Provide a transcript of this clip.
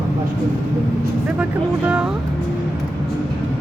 Ve bakın burada.